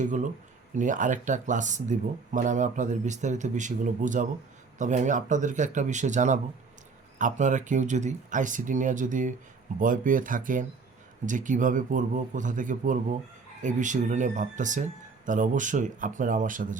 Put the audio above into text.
এগুলো নিয়ে আরেকটা ক্লাস দিব, মানে আমি আপনাদের বিস্তারিত বিষয়গুলো বুঝাবো। তবে আমি আপনাদেরকে একটা বিষয় জানাবো, আপনারা কেউ যদি আইসিটি নিয়ে যদি ভয় পেয়ে থাকেন যে কিভাবে পড়বো, কোথা থেকে পড়বো, এই বিষয়গুলো নিয়ে ভাবতেছেন, তাহলে অবশ্যই আপনারা আমার সাথে।